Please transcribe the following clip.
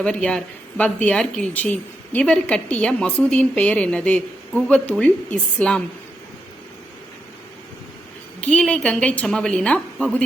யார்? பக்தியார் கில்ஜி. இவர் கட்டிய மசூதியின் பெயர் என்னது? குவ்வத்துல் இஸ்லாம். கீழே கங்கை சமவெளினா பகுதி.